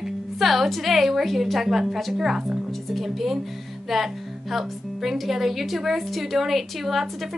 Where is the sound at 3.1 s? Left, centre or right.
Centre.